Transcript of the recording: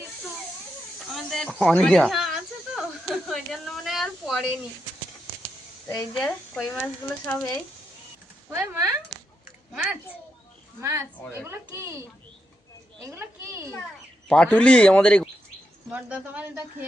একটু আমাদের অনীহা। অনীহা আছে তো, ওই জন্য মনে হয় আর পড়েনি। তো এই যে কই মাছগুলো সব এই। ওই মা, মাছ মাছ, এগুলো কি? এগুলো কি? পাটুলি আমাদের এই। বড়দা তোমার এটা খেয়ে।